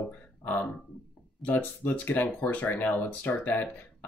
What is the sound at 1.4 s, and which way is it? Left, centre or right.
Speech, left.